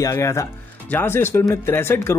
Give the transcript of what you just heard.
गया था, जहां से इस फिल्म ने 63 करोड़।